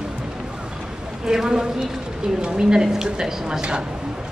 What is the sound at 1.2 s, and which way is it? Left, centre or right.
A woman's voice, centre.